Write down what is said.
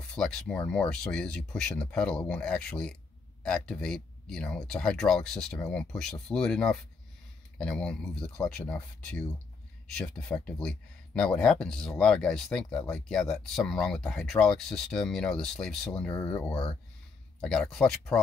Flex more and more, so as you push in the pedal, it won't actually activate. You know, it's a hydraulic system. It won't push the fluid enough, and it won't move the clutch enough to shift effectively. Now what happens is a lot of guys think that, like, yeah, that's something wrong with the hydraulic system, you know, the slave cylinder, or I got a clutch problem.